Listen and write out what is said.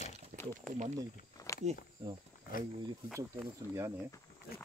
또 맞네, 이게. 예. 아이고, 이게 훌쩍 떨어서 미안해.